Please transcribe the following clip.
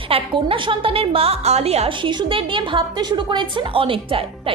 এক কন্যা সন্তানের মা আলিয়া শিশুদের নিয়ে ভাবতে শুরু করেছেন অনেকটাই। তাই।